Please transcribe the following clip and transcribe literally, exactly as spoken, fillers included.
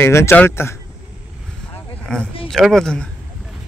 이건 짧다. 어, 짧아도.